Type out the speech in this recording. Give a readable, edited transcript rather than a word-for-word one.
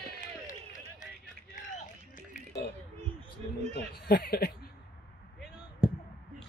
C'est en même temps.